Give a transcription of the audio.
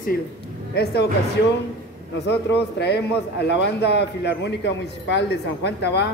Esta ocasión nosotros traemos a la Banda Filarmónica Municipal de San Juan Tabá.